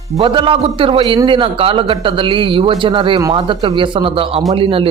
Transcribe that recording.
ಬದಲಾಗುತ್ತಿರುವ ಇಂದಿನ ಕಾಲಘಟ್ಟದಲ್ಲಿ ಯುವಜನರೇ ಮಾದಕ ವ್ಯಸನದ ಅಮಲಿನಲ್ಲಿ.